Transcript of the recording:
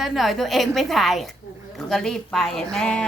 หน่อยตัวเองไปถ่ายก็รีบไปแม่